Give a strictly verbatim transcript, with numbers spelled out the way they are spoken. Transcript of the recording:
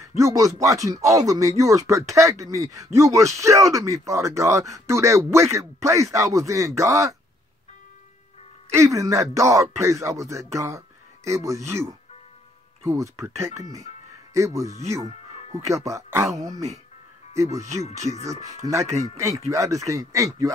You was watching over me. You was protecting me. You was shielding me, Father God, through that wicked place I was in, God. Even in that dark place I was at, God, it was you who was protecting me. It was you who kept an eye on me. It was you, Jesus. And I can't thank you. I just can't thank you.